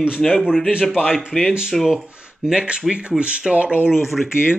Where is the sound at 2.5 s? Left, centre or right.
Right.